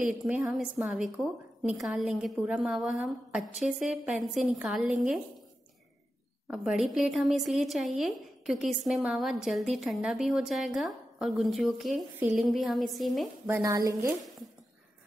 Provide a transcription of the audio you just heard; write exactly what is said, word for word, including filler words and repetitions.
Plate में हम इस मावे को निकाल लेंगे। पूरा मावा हम अच्छे से पैन से निकाल लेंगे। अब बड़ी प्लेट हमें इसलिए चाहिए क्योंकि इसमें मावा जल्दी ठंडा भी हो जाएगा और गुंजियों की फीलिंग भी हम इसी में बना लेंगे।